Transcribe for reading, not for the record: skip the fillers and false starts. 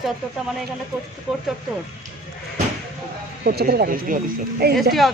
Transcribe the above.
চত্বরটা মানে এখানে কোর্ট চত্বর। কোর্ট চত্বরে রাখা। এই।